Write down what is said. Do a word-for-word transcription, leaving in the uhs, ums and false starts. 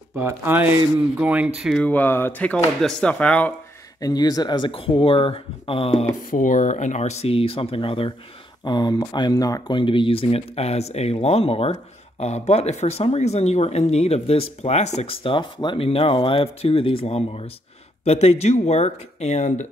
But I'm going to uh, take all of this stuff out and use it as a core uh, for an R C something or other. Um, I am not going to be using it as a lawnmower. Uh, but if for some reason you are in need of this plastic stuff, let me know. I have two of these lawnmowers. But they do work, and